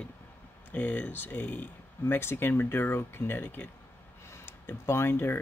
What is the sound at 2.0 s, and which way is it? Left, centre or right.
Speech, left.